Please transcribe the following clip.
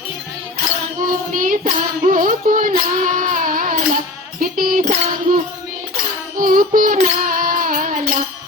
सांगू मी सांगू कुणाला, किती सांगू मी सांगू कुणाला.